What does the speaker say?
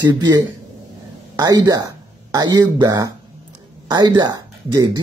Ṣe bí ẹ àìdá ayé gbà á, àìdá jẹ̀dí.